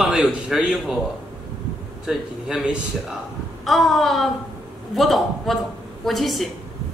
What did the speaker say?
放的有几身衣服，这几天没洗了。哦，我懂，我懂，我去洗。